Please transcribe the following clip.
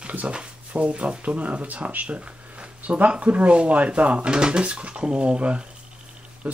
Because I've done it, I've attached it. So that could roll like that, and then this could come over.